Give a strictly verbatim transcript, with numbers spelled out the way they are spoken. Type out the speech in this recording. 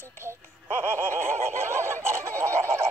Pig.